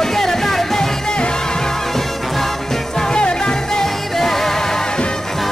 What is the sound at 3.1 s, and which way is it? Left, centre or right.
Music, left.